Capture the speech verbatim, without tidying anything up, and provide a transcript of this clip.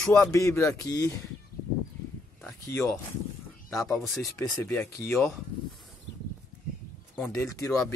Puxou a Bíblia aqui. Tá aqui, ó. Dá pra vocês perceber aqui, ó. Onde ele tirou a Bíblia.